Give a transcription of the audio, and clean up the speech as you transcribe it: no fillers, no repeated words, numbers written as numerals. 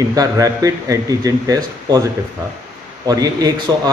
इनका rapid antigen test positive था और ये 108।